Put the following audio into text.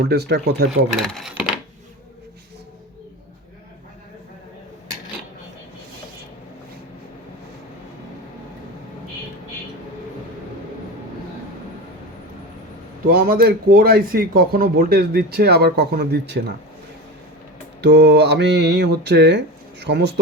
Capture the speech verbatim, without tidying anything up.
ভোল্টেজটা কোথায় প্রবলেম। তো আমাদের কোর আইসি কখনো ভোল্টেজ দিচ্ছে, আবার কখনো দিচ্ছে না। তো আমি হচ্ছে সমস্ত।